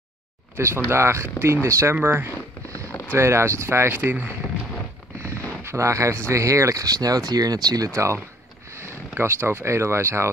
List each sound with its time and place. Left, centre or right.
0.6 s speech: right
2.7 s a sound: left
3.1 s speech: right
5.2 s speech: right
7.9 s speech: right